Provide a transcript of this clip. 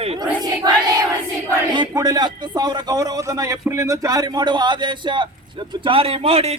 ಈ ಕೂಡಲೇ 10,000 ಗೌರವಧನ ಏಪ್ರಿಲ್ ಇಂದ ಜಾರಿ ಮಾಡುವ ಆದೇಶ ಜಾರಿ ಮಾಡಿ.